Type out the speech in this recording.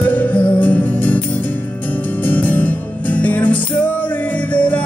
And I'm sorry that